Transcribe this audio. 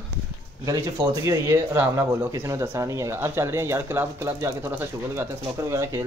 गली च फौतगी हुई है, आराम ना बोलो, किसी ने दसना नहीं है। अब चल रहे हैं यार क्लब, क्लब जाके थोड़ा सा शुगल लगाते हैं, स्नूकर वगैरह खेल।